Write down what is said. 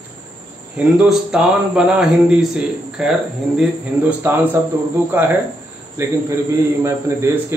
हिंदुस्तान बना हिंदी से। खैर, हिंदुस्तान शब्द उर्दू का है, लेकिन फिर भी मैं अपने देश के।